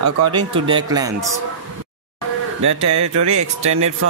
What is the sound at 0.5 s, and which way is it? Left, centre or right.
Speech, centre.